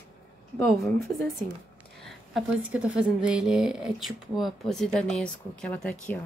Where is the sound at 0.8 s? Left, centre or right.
Centre.